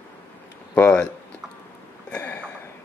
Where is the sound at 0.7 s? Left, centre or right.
Left.